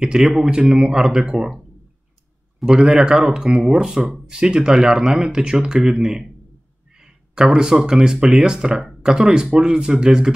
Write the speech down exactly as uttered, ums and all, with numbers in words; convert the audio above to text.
и требовательному ар-деко. Благодаря короткому ворсу все детали орнамента четко видны. Ковры сотканы из полиэстера, который используется для изготовления.